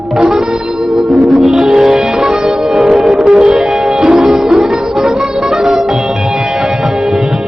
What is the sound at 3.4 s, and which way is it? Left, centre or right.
Music, right.